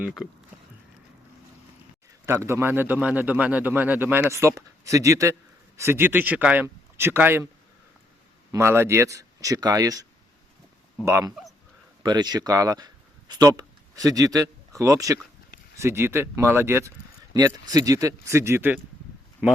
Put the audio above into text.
Так, до мене, до мене, до мене, до мене, до мене. Стоп! Сидіти. Сидіти, чекаємо. Чекаємо. Молодець, чекаєш. Бам. Перечекала. Стоп. Сидіти. Хлопчик. Сидіти. Молодець. Нет, сидіти, сидіти.